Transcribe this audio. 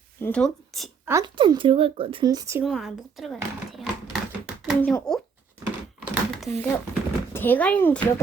저 아기 때는 들어갈 것 같은데 지금은 못 들어갈 것 같아요. 근데 옷 같은데 대가리는 들어갈.